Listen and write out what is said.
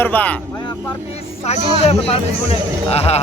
করবা? Per piece, size অনুযায়ী আমরা পার পিস বলে। আহা।